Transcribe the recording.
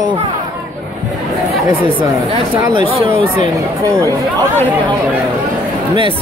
This is Tyler Shows and Cole and Mess.